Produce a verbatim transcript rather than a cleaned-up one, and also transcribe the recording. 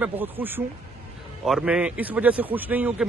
मैं बहुत खुश हूँ और मैं इस वजह से खुश नहीं हूँ कि।